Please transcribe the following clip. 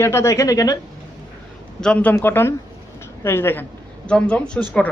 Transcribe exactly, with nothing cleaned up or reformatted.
এটা দেখেন, এখানে জমজম কটন, এই যে দেখেন জমজম সুইস কটন।